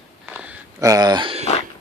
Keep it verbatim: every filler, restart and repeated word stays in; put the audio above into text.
Uh,